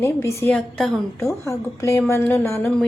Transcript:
ಬಿಸಿ ಆಗ್ತಾ ಉಂಟು. ಹಾಗೂ ಫ್ಲೇಮನ್ನು ನಾನು.